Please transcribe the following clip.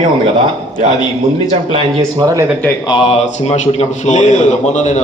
ఉంది కదా, అది ముందు నుంచి ప్లాన్ చేస్తున్నారా, లేదంటే ఆ సినిమా షూటింగ్ అప్పుడు ఫ్లో? లేదు, మొన్న నేను.